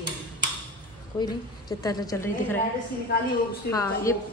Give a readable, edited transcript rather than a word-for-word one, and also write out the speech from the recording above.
कोई नहीं, जितना चल रही दिख रहा है। हाँ ये।